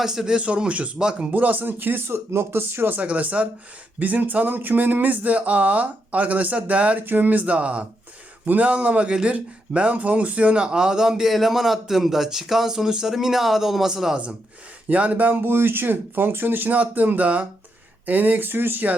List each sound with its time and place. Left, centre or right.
0.0 s speech: centre
0.3 s speech: right
0.9 s speech: centre
1.3 s speech: right
2.1 s speech: right
2.6 s speech: right
7.0 s speech: right; by 14.2 s centre
14.8 s speech: right
15.4 s speech: right
16.7 s speech: right